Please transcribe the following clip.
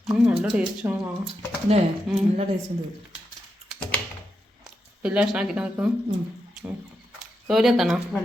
നല്ല ടേസ്റ്റാണോ? അല്ലേ? നല്ല ടേസ്റ്റ് ഉണ്ട്. എല്ലാ ഭക്ഷണമാക്കിയിട്ട് നിൽക്കുന്നു. തോരി എത്തണോ?